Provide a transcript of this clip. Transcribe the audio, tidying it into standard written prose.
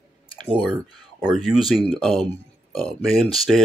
or using man